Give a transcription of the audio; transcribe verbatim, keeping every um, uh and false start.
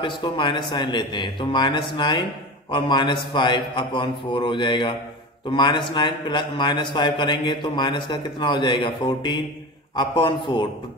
इसको minus sign लेते हैं तो माइनस नाइन और minus five upon four हो जाएगा। तो minus nine plus minus five करेंगे तो माइनस का कितना हो जाएगा fourteen upon four.